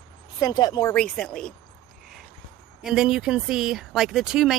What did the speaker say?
sent up more recently. And then you can see like the two main